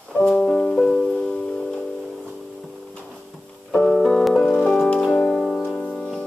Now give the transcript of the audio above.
(no speech)